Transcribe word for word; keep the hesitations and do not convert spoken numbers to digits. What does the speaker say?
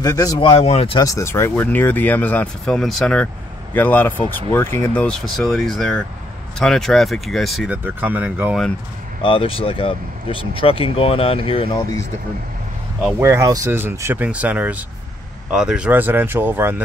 This is why I want to test this, right? We're near the Amazon Fulfillment Center. You got a lot of folks working in those facilities there. Ton of traffic. You guys see that they're coming and going. Uh, there's like a, there's some trucking going on here in all these different uh, warehouses and shipping centers. Uh, there's residential over on this.